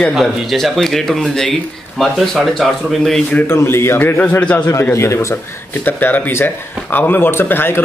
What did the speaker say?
अंदर। जी, जैसे आपको एक ग्रे टोन मिल जाएगी मात्र 450 रुपए के अंदर, एक ग्रे टोन मिलेगी। ग्रे टोन 450 रुपए के अंदर। देखो सर कितना प्यारा पीस है। आप हमें व्हाट्सएप पे हाई करो।